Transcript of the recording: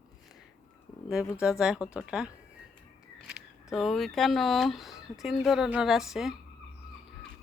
বোঝা যায় কতটা। তো এখানেও তিন ধরনের আছে।